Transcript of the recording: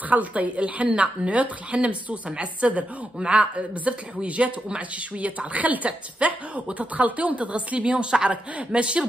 تخلطي الحنة neutre، الحنة مسوسه مع السدر ومع بزاف الحويجات ومع شي شوية تاع الخل تاع التفاح، وتتخلطيهم تتغسلي بهم شعرك. ماشي.